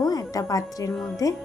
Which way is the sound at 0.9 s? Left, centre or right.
Centre.